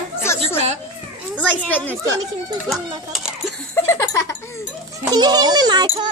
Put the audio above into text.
That's your cup. It's like spitting in his cup. Can you please hand me my cup? Can you hand me my cup?